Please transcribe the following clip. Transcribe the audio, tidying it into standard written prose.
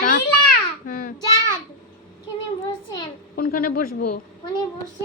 হ্যাঁ। কোনখানে বসবো? কোনখানে বসবো?